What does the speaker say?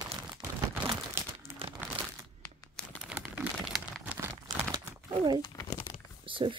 Okay. Alright. So if